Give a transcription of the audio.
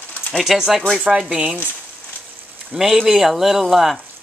They taste like refried beans. Maybe a little,